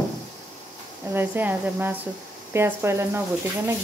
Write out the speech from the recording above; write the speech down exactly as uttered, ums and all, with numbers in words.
यसलाई चाहिँ आज मासु प्याज पहिला नभुटिकन।